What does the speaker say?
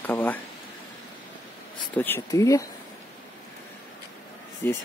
104. Здесь.